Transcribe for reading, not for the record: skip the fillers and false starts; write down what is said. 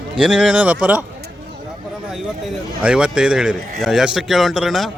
ಏನು ಹೇಳಿ ಅಣ್ಣ ವ್ಯಾಪಾರ? 55 ಹೇಳಿರಿ. ಎಷ್ಟು ಕೇಳೋಂಟಾರಣ್ಣ?